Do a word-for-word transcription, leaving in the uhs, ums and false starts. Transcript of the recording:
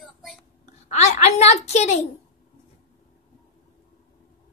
I, I'm not kidding.